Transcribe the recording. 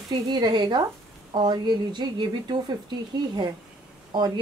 ही रहेगा। और ये लीजिए, ये भी 250 ही है। और ये।